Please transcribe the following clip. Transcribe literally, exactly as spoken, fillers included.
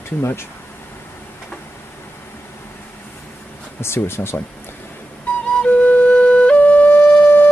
Too much. Let's see what it sounds like.